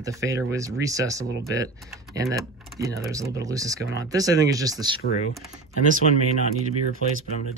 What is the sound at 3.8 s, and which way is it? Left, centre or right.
Speech, right.